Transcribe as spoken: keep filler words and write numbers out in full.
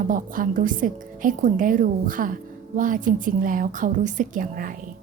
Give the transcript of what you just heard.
บอกความรู้สึกให้คุณได้รู้ค่ะ ว่าจริงๆแล้วเขารู้สึกอย่างไร